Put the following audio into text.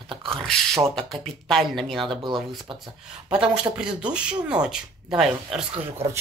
Так хорошо, так капитально мне надо было выспаться. Потому что предыдущую ночь... Давай расскажу, короче.